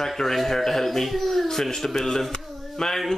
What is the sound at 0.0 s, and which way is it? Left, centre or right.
Speech, centre.